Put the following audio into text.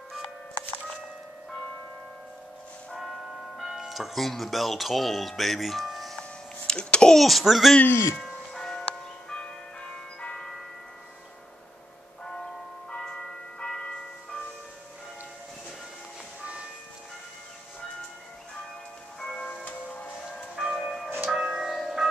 For whom the bell tolls, baby. It tolls for thee!